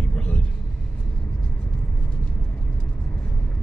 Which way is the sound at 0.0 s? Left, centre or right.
Left.